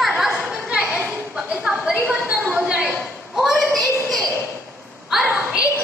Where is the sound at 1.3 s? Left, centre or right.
Right.